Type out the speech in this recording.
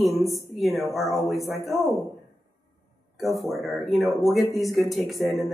You know, are always like, oh, go for it, or, you know, we'll get these good takes in, and